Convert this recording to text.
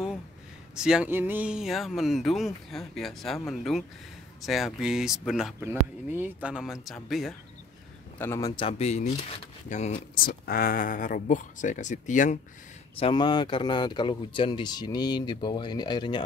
Siang ini ya mendung ya, biasa mendung. Saya habis benah-benah ini tanaman cabai ya. Tanaman cabai ini yang roboh saya kasih tiang. Sama karena kalau hujan di sini di bawah ini airnya.